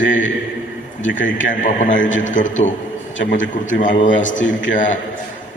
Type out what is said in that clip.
हे जे काही कॅम्प आपण आयोजित करतो, त्याच्यामध्ये कृत्रिम अवयव असतील किंवा.